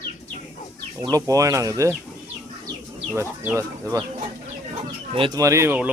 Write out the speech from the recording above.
உள்ளே போவேனாங்குது. இவர் இவர் இவர் நேற்று மாதிரி உள்ள.